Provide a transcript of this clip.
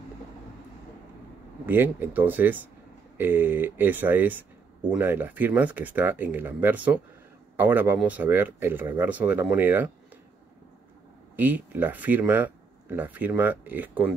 Bien, entonces esa es una de las firmas que está en el anverso. Ahora vamos a ver el reverso de la moneda y la firma es con